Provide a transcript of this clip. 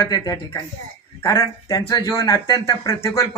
त्या ठिकाणी, कारण त्यांचं जीवन अत्यंत प्रतिकूल.